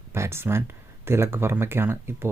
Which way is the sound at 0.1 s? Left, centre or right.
Right.